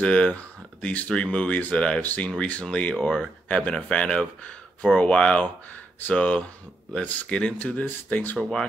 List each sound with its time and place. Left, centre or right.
0.0 s speech: centre
2.7 s speech: centre
3.4 s speech: left
8.4 s speech: centre